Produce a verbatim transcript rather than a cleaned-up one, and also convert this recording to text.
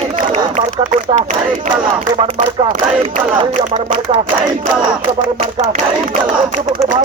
মার্কা কোনটা? তোমার মার্কা, এই আমার মার্কা, সবার মার্কা। যুবক ভাই।